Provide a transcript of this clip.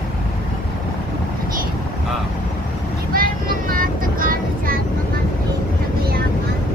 Hindi. Ah. Di ba yung mga taga dyan, mga tagayaman?